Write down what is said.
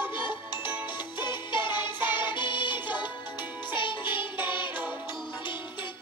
특별한 사람이죠. 생긴 대로 우린.